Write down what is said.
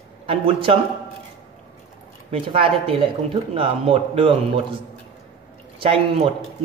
Ăn bún chấm. Mình sẽ pha theo tỷ lệ công thức là 1 đường, 1 chanh, 1.